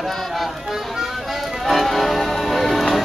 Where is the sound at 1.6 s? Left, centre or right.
Centre.